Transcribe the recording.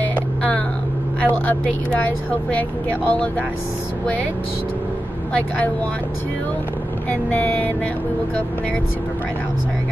I will update you guys. Hopefully I can get all of that switched like I want to, and then we will go from there. It's super bright out, sorry.